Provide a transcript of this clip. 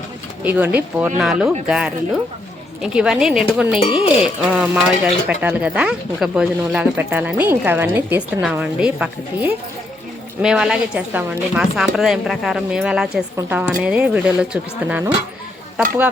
ఇగోండి పూర్ణాలు, గారెలు, ఇంక ఇవన్నీ నిండుకున్నాయి. మావయ్య గారికి పెట్టాలి కదా, ఇంకా భోజనం లాగా పెట్టాలని ఇంకా అవన్నీ తీస్తున్నామండి పక్కకి. మేము అలాగే చేస్తామండి, మా సాంప్రదాయం ప్రకారం మేము ఎలా చేసుకుంటాం అనేది వీడియోలో చూపిస్తున్నాను. తప్పుగా.